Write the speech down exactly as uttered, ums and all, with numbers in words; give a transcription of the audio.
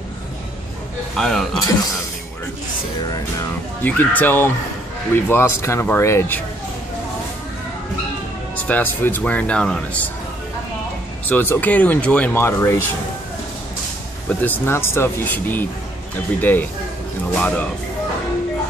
I don't I don't have any words to say right now. You can tell we've lost kind of our edge. This fast food's wearing down on us. So it's okay to enjoy in moderation. But this is not stuff you should eat every day and a lot of.